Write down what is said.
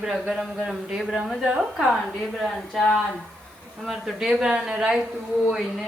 ગરમ ગરમ ઢેબરા મજા આવે ખાવાની, ઢેબરા ને ચા ને. અમારે તો ઢેબરા ને રાયતું હોય ને.